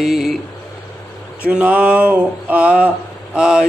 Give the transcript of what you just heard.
चुनाव।